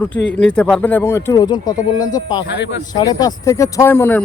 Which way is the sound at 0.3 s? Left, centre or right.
Centre.